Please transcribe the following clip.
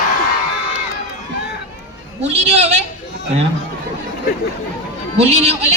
બોલી રહ્યો હવે. એમ? બોલી રહ્યો. અલ્યા.